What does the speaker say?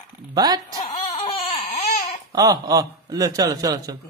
But चलो चलो चलो।